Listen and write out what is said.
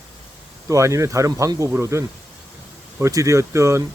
또 아니면 다른 방법으로든 어찌되었든.